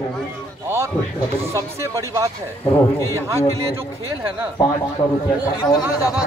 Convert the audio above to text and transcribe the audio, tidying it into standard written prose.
और सबसे बड़ी बात है कि यहाँ के लिए जो खेल है ना, 500 रुपये वो इतना ज़्यादा।